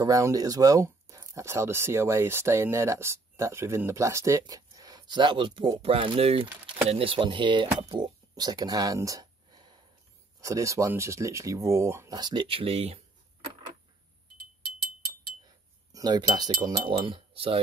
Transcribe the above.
Around it as well. That's how the COA is staying there. That's within the plastic. So that was bought brand new. And then this one here, I bought second hand. So this one's just literally raw. That's literally no plastic on that one. So